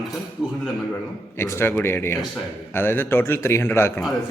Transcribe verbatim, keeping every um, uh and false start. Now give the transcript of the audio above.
Two hundred M L വെള്ളം extra കൂടി add ചെയ്യണം. എക്സ്ട്രാ ആഡ് ചെയ്യണം. അതായത് total three hundred ആക്കണം. അതെ.